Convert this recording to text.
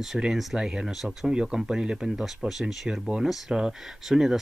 इन्सुरेन्सलाई हेर्न सक्छौँ। यो कम्पनीले पनि 10% सेयर बोनस र 0।